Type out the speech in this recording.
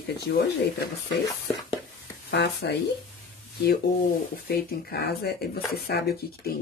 De hoje aí pra vocês. Faça aí, que o feito em casa, você sabe o que que tem.